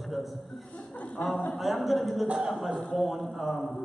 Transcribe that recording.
Does. I am going to be looking at my phone.